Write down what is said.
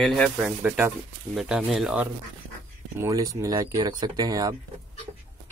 Mail है friends, बेटा mail और मोलिस मिला के रख सकते हैं आप।